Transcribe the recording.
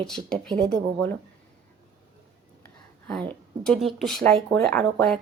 বেডশিটটা ফেলে দেবো বলো? আর যদি একটু সেলাই করে আরও কয়েক।